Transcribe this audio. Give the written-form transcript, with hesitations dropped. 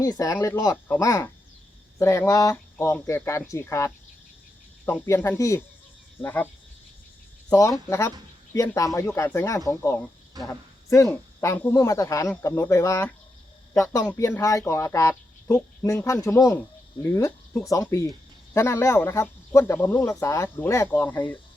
มีแสงเล็ดลอดเข้ามา แสดงว่ากรองเกิดการฉีกขาด ต้องเปลี่ยนทันที นะครับ สองนะครับ เปลี่ยนตามอายุการใช้งานของกล่องนะครับ ซึ่งตามคู่มือมาตรฐานกำหนดไว้ว่า จะต้องเปลี่ยนถ่ายกรองอากาศทุก 1,000 ชั่วโมง หรือทุก 2 ปี ฉะนั้นแล้วนะครับควรจะบำรุงรักษาดูแลกรองให้